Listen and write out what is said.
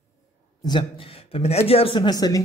زين، فمن اجي ارسم هسه اللي.